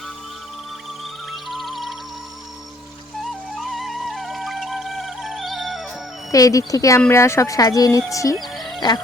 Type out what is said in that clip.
তো এদিক থেকে আমরা সব সাজিয়ে নিচ্ছি।